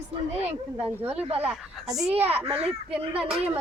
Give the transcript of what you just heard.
ఇంక దాని జోలికి బల అది మళ్ళీ తిందని.